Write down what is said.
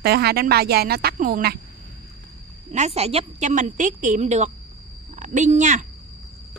Từ 2 đến 3 giây nó tắt nguồn nè. Nó sẽ giúp cho mình tiết kiệm được pin nha.